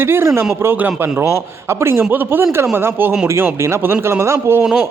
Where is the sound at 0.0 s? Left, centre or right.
Right.